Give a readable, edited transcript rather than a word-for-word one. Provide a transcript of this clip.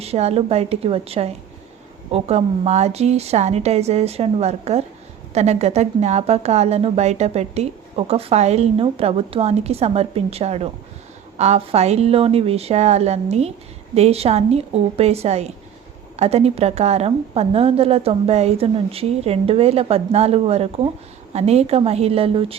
విషయాలు బయటికి వచ్చాయి. ఒక మాజీ శానిటైజేషన్ వర్కర్ తన గత జ్ఞాపకాలను బయటపెట్టి ఒక ఫైల్ను ప్రభుత్వానికి సమర్పించాడు. ఆ ఫైల్లోని విషయాలన్నీ దేశాన్ని ఊపేశాయి. అతని ప్రకారం 1995 నుంచి 2014 వరకు అనేక మహిళలు.